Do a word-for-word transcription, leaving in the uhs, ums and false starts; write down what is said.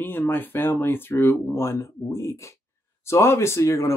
Me and my family through one week. So obviously you're gonna